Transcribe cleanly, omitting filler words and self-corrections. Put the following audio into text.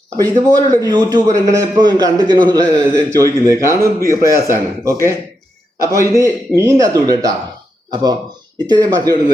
അപ്പോൾ ഇതുപോലുള്ളൊരു യൂട്യൂബർ നിങ്ങളെ എപ്പോൾ കണ്ടിരിക്കണമെന്നുള്ള ചോദിക്കുന്നത് കാണാൻ പ്രയാസമാണ്. ഓക്കെ, അപ്പോൾ ഇത് മീനിന്റെ അകത്ത് വിടും കേട്ടാ. അപ്പോൾ ഇത്രയും പറഞ്ഞുകൊണ്ട്.